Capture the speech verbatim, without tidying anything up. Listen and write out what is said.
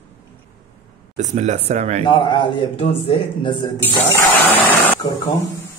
بسم الله، السلام عليكم. نار عالية بدون زيت، ننزل الدجاج، كركم.